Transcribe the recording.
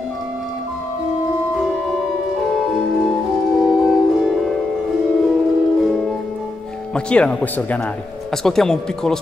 Ma chi erano questi organari? Ascoltiamo un piccolo